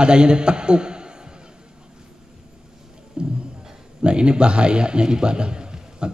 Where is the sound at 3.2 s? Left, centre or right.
Right.